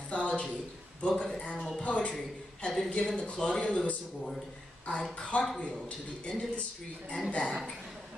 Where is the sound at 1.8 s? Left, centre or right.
Left.